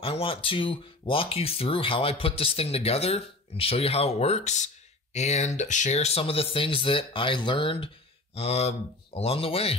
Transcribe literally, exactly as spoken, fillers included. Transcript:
I want to walk you through how I put this thing together and show you how it works and share some of the things that I learned um, along the way.